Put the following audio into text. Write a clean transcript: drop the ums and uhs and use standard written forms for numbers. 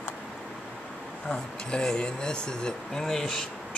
Okay, and this is an English.